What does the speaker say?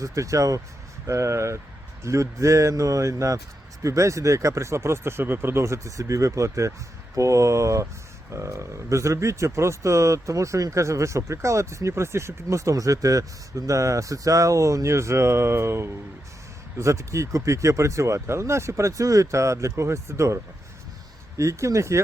Зустрічав людину на співбесіді, яка прийшла просто, щоб продовжити собі виплати по безробіттю, просто тому що він каже: "Ви що, прикалуєтесь, мені простіше під мостом жити на соціал, ніж за такі копійки працювати". Але наші працюють, а для когось це дорого. І які в них є